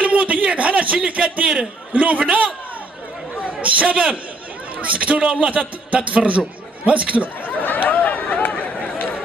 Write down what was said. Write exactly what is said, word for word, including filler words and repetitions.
المضيع بحال هادشي اللي كدير لبنى. الشباب سكتونا والله تتفرجوا، ما سكتونا.